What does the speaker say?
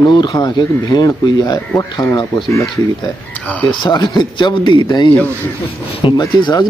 نور خان آکھیا کہ بھیݨ کوئی آئے، اٹھ آنݨا پوسی مچھی کیتے۔ ہاں۔ اے ساڳ چٻدی نہیں۔ مچھی ساڳ۔